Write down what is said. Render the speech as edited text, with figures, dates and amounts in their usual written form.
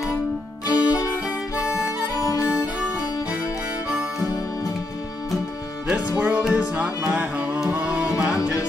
This world is not my home, I'm just